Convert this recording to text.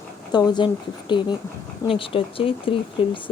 1050. Next వచ్చి 3 frills.